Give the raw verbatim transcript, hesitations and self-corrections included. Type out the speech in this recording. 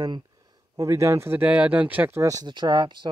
And we'll be done for the day. I done checked the rest of the traps. So.